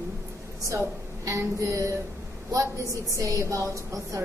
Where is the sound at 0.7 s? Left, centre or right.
Right.